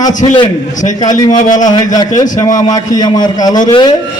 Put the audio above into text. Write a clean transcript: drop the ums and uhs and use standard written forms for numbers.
ছিলেন, সেই কালীমা বলা হয় যাকে, শ্যামা মা কি আমার কালো রে।